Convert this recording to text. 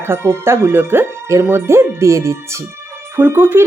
কোপ্তাগুলোকে এর মধ্যে দিয়ে দিচ্ছি। ফুলকপির।